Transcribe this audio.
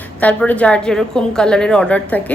তারপরে যার যেরকম কালারের অর্ডার থাকে।